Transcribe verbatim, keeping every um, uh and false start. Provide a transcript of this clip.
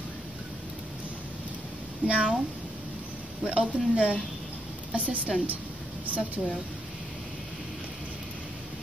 Now we open the assistant software.